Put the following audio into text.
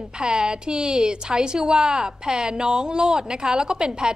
แพที่ใช้ชื่อว่าแพน้องโลดนะคะ แล้วก็เป็นแพ